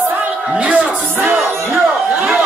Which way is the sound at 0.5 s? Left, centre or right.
Centre.